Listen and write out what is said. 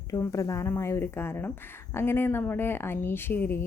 ഏറ്റവും പ്രധാനമായ ഒരു കാരണം. അങ്ങനെ നമ്മുടെ അനീഷ്.